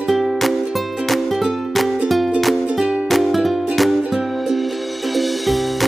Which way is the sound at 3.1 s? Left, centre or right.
Centre.